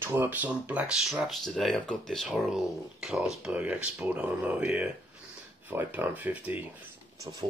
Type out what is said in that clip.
Twerps on black straps today. I've got this horrible Carlsberg Export Homo here, £5.50 for